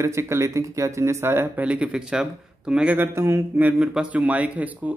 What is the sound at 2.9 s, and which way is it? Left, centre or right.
Speech, right.